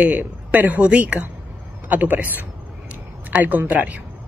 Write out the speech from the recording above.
Perjudica a tu preso. Al contrario.